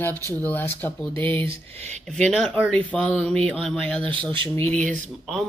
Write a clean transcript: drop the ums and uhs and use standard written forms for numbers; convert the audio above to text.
Up to the last couple of days. If you're not already following me on my other social medias, all